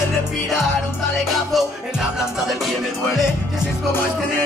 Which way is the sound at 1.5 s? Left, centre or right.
Centre.